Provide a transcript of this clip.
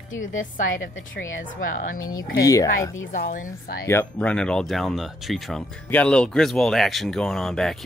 Do this side of the tree as well. I mean, you could hide these all inside. Yep, run it all down the tree trunk. We got a little Griswold action going on back here.